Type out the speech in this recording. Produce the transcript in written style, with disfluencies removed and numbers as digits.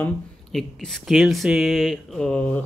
एक स्केल से।